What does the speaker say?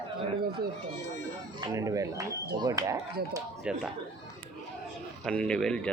12,000 ఒకటా? జత. 12,000 జత.